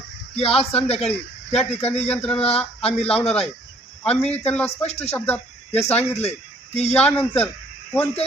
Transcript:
की आज संध्याकाळी त्या ठिकाणी यंत्रणा आम्ही लावणार आहे. आम्ही त्यांना स्पष्ट शब्दात हे सांगितले की यानंतर कोणत्याही